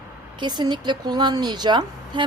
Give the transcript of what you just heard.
Kesinlikle kullanmayacağım.